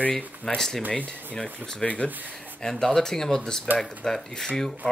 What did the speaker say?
Very nicely made, you know, it looks very good. And the other thing about this bag, that if you